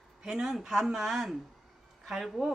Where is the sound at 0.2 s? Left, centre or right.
Centre.